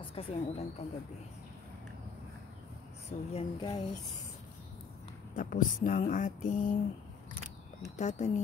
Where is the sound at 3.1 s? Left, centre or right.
Left.